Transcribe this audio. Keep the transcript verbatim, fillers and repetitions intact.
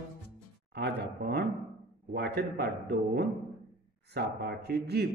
आज आपण वाचन पाठ दोन, सापाची जीभ.